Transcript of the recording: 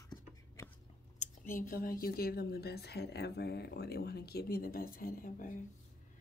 They feel like you gave them the best head ever, or they want to give you the best head ever.